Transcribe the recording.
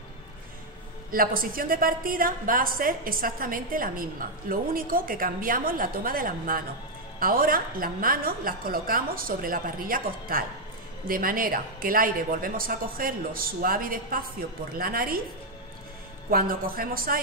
La posición de partida va a ser exactamente la misma, lo único que cambiamos es la toma de las manos. Ahora las manos las colocamos sobre la parrilla costal, de manera que el aire volvemos a cogerlo suave y despacio por la nariz. Cuando cogemos aire